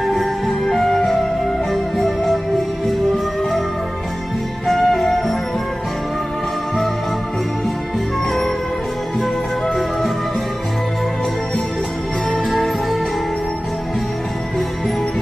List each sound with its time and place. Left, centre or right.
0.0 s music: centre
4.6 s music: centre
12.4 s music: centre